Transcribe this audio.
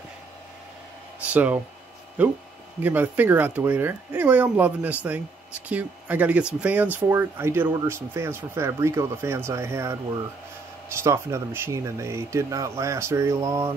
So, oh, get my finger out the way there. Anyway, I'm loving this thing. It's cute. I got to get some fans for it. I did order some fans from Fabreeko. The fans I had were just off another machine and they did not last very long.